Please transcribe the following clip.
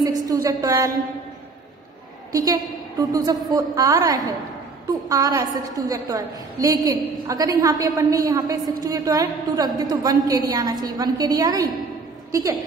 6 2 जा 12, ठीक है, 2 2 जा 4 आ रहा है, 2 आ रहा है, 6 2 जा 12। लेकिन अगर यहाँ पे अपन ने यहाँ पे 6 2 जा 12 2 रख दी तो 1 कैरी आना चाहिए, 1 कैरी आ गई, ठीक है।